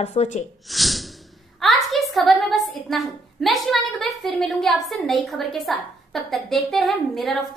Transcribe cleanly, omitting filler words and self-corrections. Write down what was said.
सोचे। आज की इस खबर में बस इतना ही। मैं शिवानी दुबे फिर मिलूंगी आपसे नई खबर के साथ। तब तक देखते रहें मिरर ऑफ।